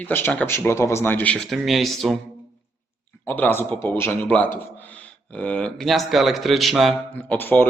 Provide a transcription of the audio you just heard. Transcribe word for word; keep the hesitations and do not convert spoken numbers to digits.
I ta ścianka przyblatowa znajdzie się w tym miejscu od razu po położeniu blatów. Gniazdka elektryczne, otwory.